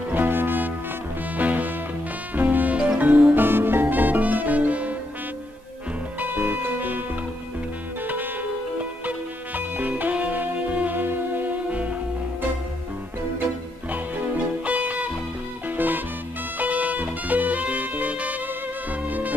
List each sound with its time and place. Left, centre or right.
0.1 s music: right; by 3.3 s centre
3.3 s music: right
6.1 s music: right
11.7 s music: right
14.6 s music: right